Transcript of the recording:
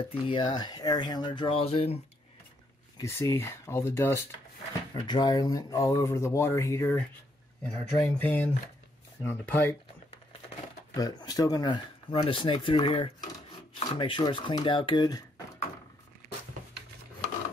The air handler draws in. You can see all the dust, our dryer lint all over the water heater and our drain pan and on the pipe. But I'm still gonna run the snake through here just to make sure it's cleaned out good.